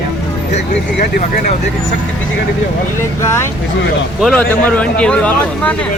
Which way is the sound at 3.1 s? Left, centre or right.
Centre.